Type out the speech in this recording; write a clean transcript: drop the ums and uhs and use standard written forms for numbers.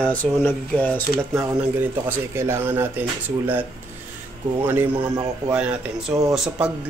So nagsulat na ako ng ganito kasi kailangan natin isulat kung ano yung mga makukuha natin. So sa pag